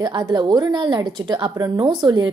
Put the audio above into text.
அதுல ஒரு நாள் நடிச்சுட்டு அப்புறம் நோ சொல்லி.